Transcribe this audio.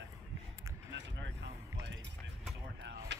And that's a very common play. It's basically sword how.